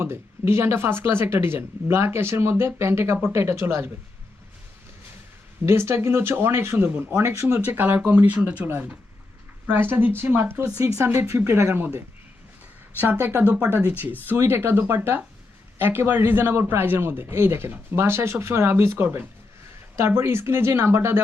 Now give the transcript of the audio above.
মধ্যে ডিজাইনটা first class একটা ডিজাইন, ব্ল্যাক অ্যাশের মধ্যে প্যান্টের কাপড়টা এটা চলে আসবে। ড্রেসটা কিন্তু হচ্ছে অনেক সুন্দর বোন, অনেক সুন্দর হচ্ছে কালার কম্বিনেশনটা চলে আসবে। প্রাইসটা দিচ্ছি মাত্র 650 টাকার মধ্যে। সাথে একটা দোপাট্টা দিচ্ছি, সুইট একটা দোপাট্টা, একেবারে রিজনেবল প্রাইজের মধ্যে। এই দেখেন, বাসায় সবসময় রাব ইউজ করবেন। তারপর স্ক্রিনে যে নাম্বারটা দেওয়া।